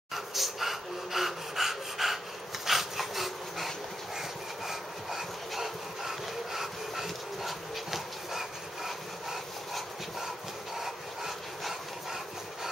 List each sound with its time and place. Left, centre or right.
0.1 s speech: centre
2.6 s dog: centre
4.6 s a sound: centre
10.8 s dog: centre